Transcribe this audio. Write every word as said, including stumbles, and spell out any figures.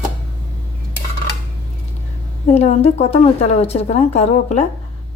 இதில் வந்து கொத்தமல்லி தழை வச்சுருக்கிறேன், கருவேப்பிலை.